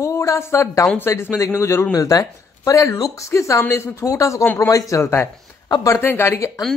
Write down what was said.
थोड़ा सा down side इसमें देखने को जरूर मिलता है, पर यार लुक्स के सामने इसमें छोटा सा कॉम्प्रोमाइज चलता है। अब बढ़ते हैं गाड़ी के अंदर।